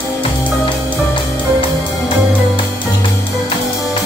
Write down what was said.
(no speech)